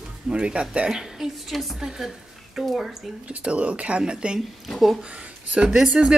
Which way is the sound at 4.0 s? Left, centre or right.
Right.